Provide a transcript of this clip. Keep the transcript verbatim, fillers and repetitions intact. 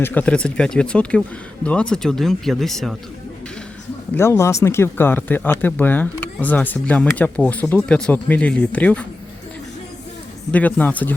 Знижка тридцять п'ять відсотків, двадцять один п'ятдесят. Для власників карти А Т Б засіб для миття посуду п'ятсот мілілітрів, дев'ятнадцять.